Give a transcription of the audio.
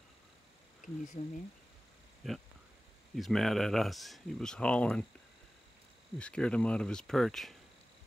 Can you zoom in? Yeah. He's mad at us. He was hollering. We scared him out of his perch.